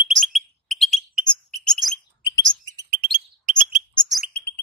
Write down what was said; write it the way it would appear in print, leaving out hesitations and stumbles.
(no speech)